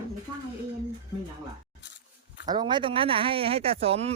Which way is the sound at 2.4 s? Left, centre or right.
Centre.